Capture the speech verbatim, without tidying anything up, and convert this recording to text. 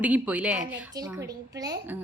കുടുങ്ങിപ്പോയില്ലേ? നെറ്റിൽ കുടുങ്ങിയപ്പോള്.